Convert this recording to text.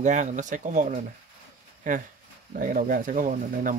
Ra là nó sẽ có von này nè ha. Đây cái đầu ra sẽ có von này, đây.